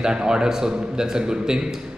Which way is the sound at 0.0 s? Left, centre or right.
Centre.